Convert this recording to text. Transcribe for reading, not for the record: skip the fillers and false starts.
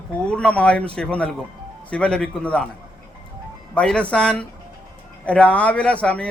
പൂർണ്ണമായും ശിഫ നൽകും, ശിഫ ലഭിക്കുന്നതാണ്. ബൈലസാൻ രാവിലെ സമയത്ത്.